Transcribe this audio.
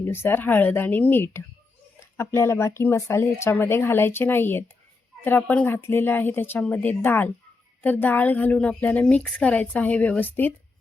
नुसार हळद आणि मीठ. आपल्याला बाकी मसाले ह्याच्यामध्ये घालायचे नाही आहेत. तर आपण घातलेलं आहे त्याच्यामध्ये दाल. तर डाळ घालून आपल्याला मिक्स करायचं आहे व्यवस्थित.